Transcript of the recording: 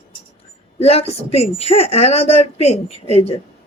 Lux pink, হ্যাঁ, another pink, এই যে।